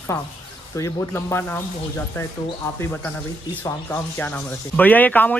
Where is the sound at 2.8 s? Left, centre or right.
Centre.